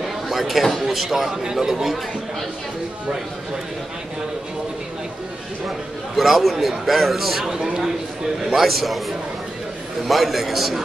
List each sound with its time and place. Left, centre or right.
0.3 s speech: centre
6.1 s a man's voice: centre
7.5 s speech: centre
8.6 s a man's voice: centre
10.0 s a man's voice: centre